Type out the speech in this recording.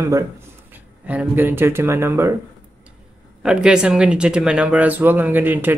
And I'm going to enter my number. Alright guys, I'm going to enter my number as well. I'm going to enter.